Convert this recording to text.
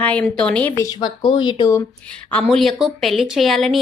సహాయంతోనే విశ్వకు ఇటు అమూల్యకు పెళ్లి చేయాలని.